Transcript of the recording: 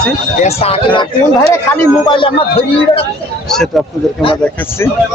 কোন ভাই খালি মোবাইল আমার ধরিয়ে সেটা আপনাদেরকে আমরা দেখাচ্ছি।